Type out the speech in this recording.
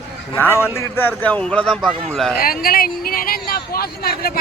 நான் வந்துக்கிட்டு தான் இருக்கேன், உங்களை தான் பார்க்க முடியல. எங்களை இங்கே இந்த போஸ்ட் மரத்தில்.